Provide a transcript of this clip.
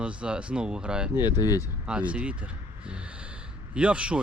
Знову грає. Ні, це вітер. А, це вітер. Я в шоці.